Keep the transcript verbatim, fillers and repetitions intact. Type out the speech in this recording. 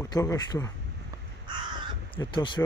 Toga što je to sve.